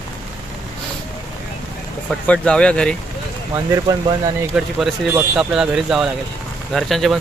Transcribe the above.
तर फटफट जाऊया घरी. मंदिर पण बंद आणि इकडची परिस्थिती बघता आपल्याला घरीच जावं लागेल. घरच्यांचे पण.